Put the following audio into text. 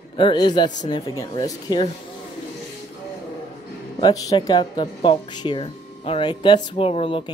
There is that significant risk here. Let's check out the bulk shear. Alright, that's what we're looking.